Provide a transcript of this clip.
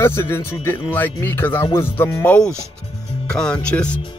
Residents who didn't like me because I was the most conscious.